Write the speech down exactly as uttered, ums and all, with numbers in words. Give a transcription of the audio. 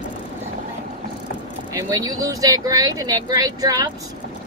And when you lose that grade and that grade drops,